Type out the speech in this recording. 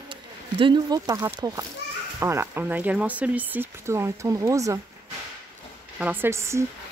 De nouveau par rapport à... Voilà, on a également celui-ci plutôt dans les tons de rose. Alors celle-ci,